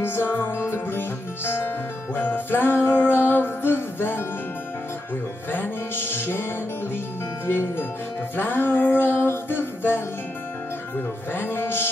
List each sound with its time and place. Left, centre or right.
0.0 s music: left
5.5 s music: left
7.4 s music: left
11.3 s music: left